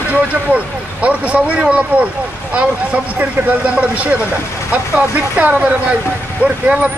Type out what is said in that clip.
ചോദിച്ചപ്പോൾ അവർക്ക് സൗകര്യമുള്ളപ്പോൾ അവർക്ക് സംസ്കരിക്കട്ടെ, അത് നമ്മുടെ വിഷയമല്ല. അത്ര ധിക്കാരപരമായി ഒരു കേരളത്തിൽ.